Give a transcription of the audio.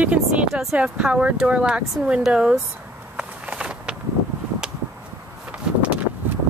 You can see it does have power door locks and windows.